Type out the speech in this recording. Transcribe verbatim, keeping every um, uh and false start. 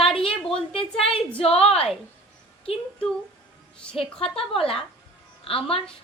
দাঁড়িয়ে বলতে চাই জয়, কিন্তু সে কথা বলা আমার।